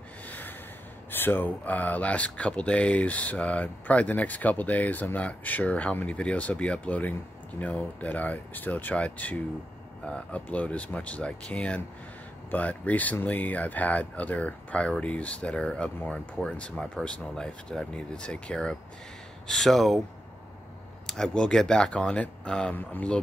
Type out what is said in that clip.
So last couple days, probably the next couple days, I'm not sure how many videos I'll be uploading. You know that I still try to upload as much as I can. But recently I've had other priorities that are of more importance in my personal life that I've needed to take care of. So I will get back on it. I'm a little